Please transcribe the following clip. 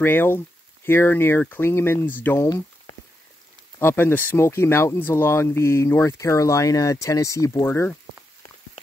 Trail here near Clingmans Dome, up in the Smoky Mountains along the North Carolina-Tennessee border.